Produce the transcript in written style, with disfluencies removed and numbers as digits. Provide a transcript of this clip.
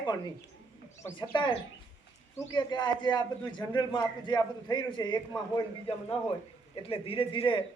પણ નહીં. પણ છતાંય શું કહે કે આજે આ બધું જનરલમાં આપણું જે આ બધું થઈ રહ્યું છે, એકમાં હોય ને બીજામાં ન હોય, એટલે ધીરે ધીરે.